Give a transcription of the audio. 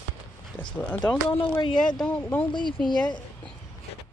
Just look, don't go nowhere yet. Don't leave me yet.